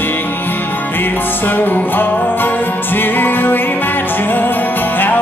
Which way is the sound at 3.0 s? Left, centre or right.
Left.